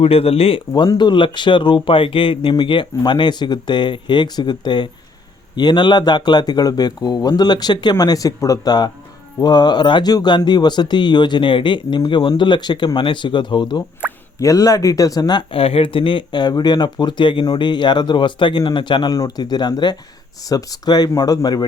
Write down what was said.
ವಿಡಿಯೋದಲ್ಲಿ 1 ಲಕ್ಷ ರೂಪಾಯಿಗೆ ನಿಮಗೆ ಮನೆ ಸಿಗುತ್ತೆ. ಹೇಗೆ ಸಿಗುತ್ತೆ, ಏನೆಲ್ಲ ದಾಖಲಾತಿಗಳು ಬೇಕು, 1 ಲಕ್ಷಕ್ಕೆ ಮನೆ ಸಿಕ್ಬಿಡುತ್ತಾ? ರಾಜೀವ್ ಗಾಂಧಿ ವಸತಿ ಯೋಜನೆಯಡಿ ನಿಮಗೆ 1 ಲಕ್ಷಕ್ಕೆ ಮನೆ ಸಿಗೋದು ಹೌದು. ಎಲ್ಲ ಡೀಟೇಲ್ಸನ್ನು ಹೇಳ್ತೀನಿ. ವಿಡಿಯೋನ ಪೂರ್ತಿಯಾಗಿ ನೋಡಿ. ಯಾರಾದರೂ ಹೊಸದಾಗಿ ನನ್ನ ಚಾನಲ್ ನೋಡ್ತಿದ್ದೀರಾ ಅಂದರೆ ಸಬ್ಸ್ಕ್ರೈಬ್ ಮಾಡೋದು ಮರಿಬೇಡಿ.